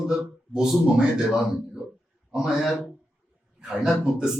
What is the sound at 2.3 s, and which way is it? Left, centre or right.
Speech, centre.